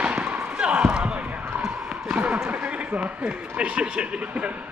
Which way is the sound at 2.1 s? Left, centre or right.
Right.